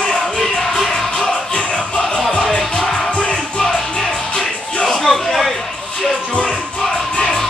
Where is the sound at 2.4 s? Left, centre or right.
Left.